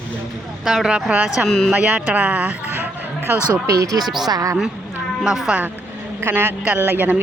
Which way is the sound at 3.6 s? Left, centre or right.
Right.